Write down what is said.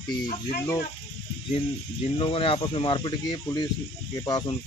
कि जिन लोगों ने आपस में मारपीट की है, पुलिस के पास।